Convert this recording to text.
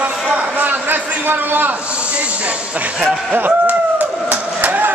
Come on, Wrestling 101.